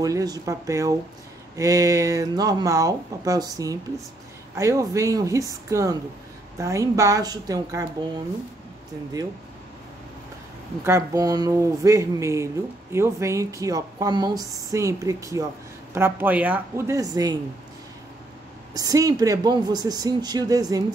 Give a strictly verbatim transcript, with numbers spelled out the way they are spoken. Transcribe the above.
Folhas de papel é, normal, papel simples. Aí eu venho riscando, tá? Embaixo tem um carbono, entendeu? Um carbono vermelho. E eu venho aqui, ó, com a mão sempre aqui, ó, pra apoiar o desenho. Sempre é bom você sentir o desenho.